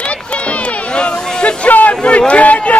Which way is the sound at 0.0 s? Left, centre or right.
Left.